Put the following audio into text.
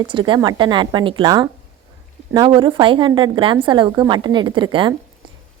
வச்சுருக்க mutton add பண்ணிக்கலாம். நான் ஒரு 500 கிராம்ஸ் அளவுக்கு மட்டன் எடுத்திருக்கேன்.